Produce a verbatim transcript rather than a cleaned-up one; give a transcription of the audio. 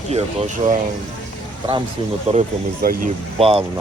Є, то що Трамп своїми тарифами заїбав.